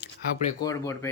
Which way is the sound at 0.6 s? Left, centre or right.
Centre.